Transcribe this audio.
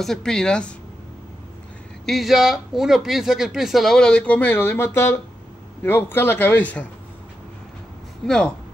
Espinas y ya uno piensa que el pez a la hora de comer o de matar le va a buscar la cabeza. No.